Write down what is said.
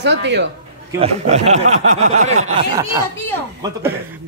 Tío? ¿Qué onda? ¿Cuánto querés? Tío, tío. ¿Cuánto querés?